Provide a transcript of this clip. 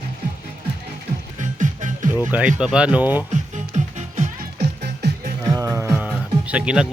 So kahit papano, sa ginag.